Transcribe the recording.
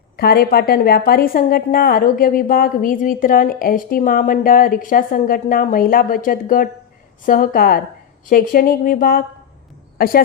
खारेपाटण व्यापारी संघटना, आरोग्य विभाग, वीज वितरण, ST महामंडळ, रिक्षा संघटना, महिला बचत गट, सहकार, शैक्षणिक विभाग अशा.